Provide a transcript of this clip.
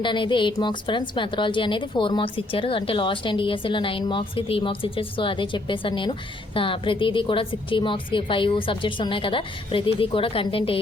అనేది 8 marks friends. Methodology అనేది 4 marks ఇచ్చారు. అంటే లాస్ట్ అండ్ ఇయర్స్లో 9 మార్క్స్కి 3 మార్క్స్ ఇచ్చారు. సో అదే చెప్పేసాను నేను. ప్రతిదీ కూడా 60 మార్క్స్కి 5 సబ్జెక్ట్స్ ఉన్నాయి కదా, ప్రతిదీ కూడా కంటెంట్.